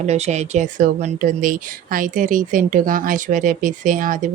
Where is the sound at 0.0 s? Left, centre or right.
Right.